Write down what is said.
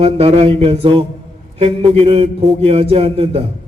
나라이면서 핵무기를 포기하지 않는다.